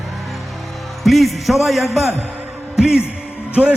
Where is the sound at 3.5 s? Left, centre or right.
Centre.